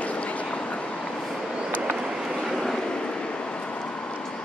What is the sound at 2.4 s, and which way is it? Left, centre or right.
Vehicle, centre.